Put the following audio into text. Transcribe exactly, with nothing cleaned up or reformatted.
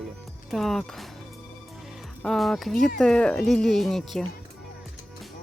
Так, а, квіти лілейники.